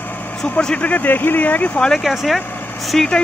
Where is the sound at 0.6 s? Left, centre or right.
Centre.